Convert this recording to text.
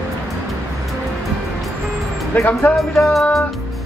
네, 감사합니다.